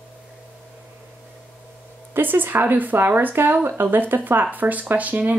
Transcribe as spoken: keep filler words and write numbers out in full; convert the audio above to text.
This is How Do Flowers Go? A lift the flap first question and